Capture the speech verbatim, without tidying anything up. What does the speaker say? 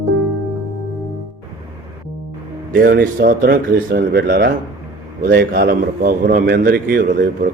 దేవుని స్తోత్రం. క్రీస్తునందు బిడ్డలారా, ఉదయకాలం ప్రభువున మీ అందరికీ హృదయపూర్వక.